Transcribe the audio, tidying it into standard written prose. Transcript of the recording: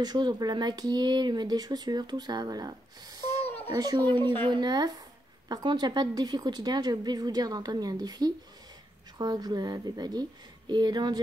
Choses, on peut la maquiller, lui mettre des chaussures, tout ça, voilà. Là, je suis au niveau 9. Par contre, il n'y a pas de défi quotidien. J'ai oublié de vous dire, dans Tom, il y a un défi. Je crois que je vous l'avais pas dit. Et dans